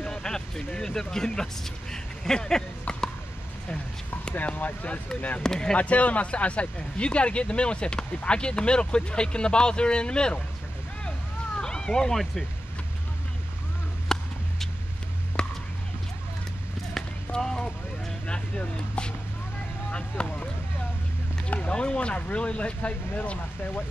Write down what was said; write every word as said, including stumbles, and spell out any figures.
You don't have to. You end up getting busted. Sounding like Joseph now. I tell him, I say, I say you got to get in the middle. I said, if I get in the middle, quit taking the balls that are in the middle. That's right. Four one two. Oh, And I still need to. I'm still learning. The only one I really let take the middle and I stay away.